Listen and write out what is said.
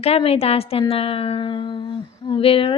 काय माहीत आज त्यांना वेळ.